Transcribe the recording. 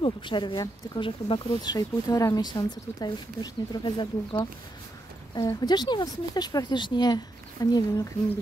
Było po przerwie, tylko że chyba krótszej, półtora miesiąca, tutaj już widocznie trochę za długo. Chociaż nie, no w sumie też praktycznie, a nie wiem, jak mi.